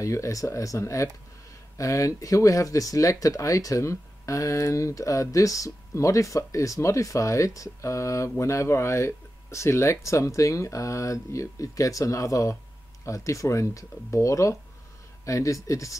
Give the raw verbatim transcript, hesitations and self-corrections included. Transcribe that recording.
as, as an app. And here we have the selected item, and uh, this modify is modified uh, whenever I select something. Uh, it gets another uh, different border, and it, it's